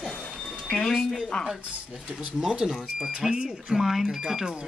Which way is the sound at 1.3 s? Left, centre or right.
Left.